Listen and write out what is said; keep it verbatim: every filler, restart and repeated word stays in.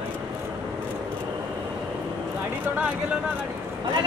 गाड़ी थोड़ा आगे लो ना गाड़ी।